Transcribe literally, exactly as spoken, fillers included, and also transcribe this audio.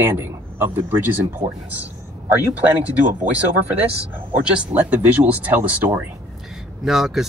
Of the bridge's importance. Are you planning to do a voiceover for this, or just let the visuals tell the story? No, because.